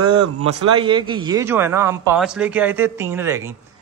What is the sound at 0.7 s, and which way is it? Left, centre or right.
Speech, centre.